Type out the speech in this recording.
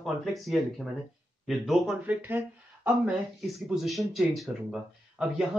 Conflicts ये लिखे मैंने, ये दो कॉन्फ्लिक्ट हैं। अब मैं इसकी पोजीशन चेंज करूंगा। अब यहां।